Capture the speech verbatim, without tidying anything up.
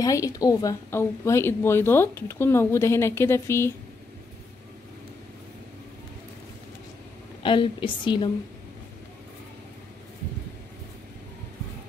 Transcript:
بهيئة ova أو بهيئة بويضات، بتكون موجودة هنا كده في قلب ال coelom.